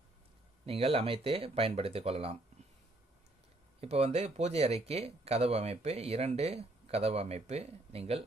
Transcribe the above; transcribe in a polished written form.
நீங்கள் அமைத்து பயன்படுத்திக் கொள்ளலாம். இப்போ வந்து பூஜை அறைக்கு கதவு அமைப்பு, 2 கதவு அமைப்பு நீங்கள்.